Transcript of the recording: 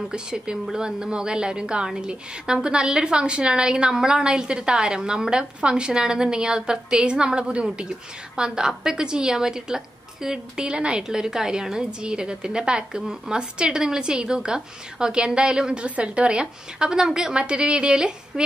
നമുക്ക് പിമ്പിൾ വന്ന് മുഖം എല്ലാവരും കാണില്ലേ, നമുക്ക് നല്ലൊരു ഫംഗ്ഷനാണ്, അല്ലെങ്കിൽ നമ്മളാണ് അതിലത്തെ ഒരു താരം, നമ്മുടെ ഫംഗ്ഷൻ ആണെന്നുണ്ടെങ്കിൽ അത് പ്രത്യേകിച്ച് നമ്മളെ ബുദ്ധിമുട്ടിക്കും. അപ്പം അപ്പൊക്കെ ചെയ്യാൻ പറ്റിയിട്ടുള്ള കിടിലനായിട്ടുള്ളൊരു കാര്യമാണ് ജീരകത്തിന്റെ പാക്ക്. മസ്റ്റായിട്ട് നിങ്ങൾ ചെയ്ത് നോക്കുക. ഓക്കെ, എന്തായാലും റിസൾട്ട് പറയാം. അപ്പം നമുക്ക് മറ്റൊരു വീഡിയോയിൽ.